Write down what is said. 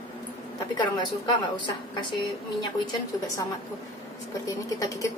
Tapi kalau nggak suka nggak usah kasih minyak wijen juga sama tuh. Seperti ini kita gigit.